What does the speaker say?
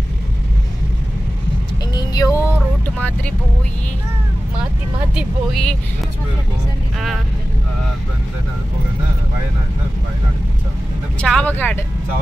எங்கெங்கேயோ ரூட் மாதிரி போய் மாற்றி மாற்றி போய் சாவக்காடு.